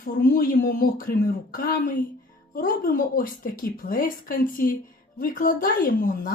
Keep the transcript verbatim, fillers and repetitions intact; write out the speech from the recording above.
Формуємо мокрими руками, робимо ось такі плесканці, викладаємо на.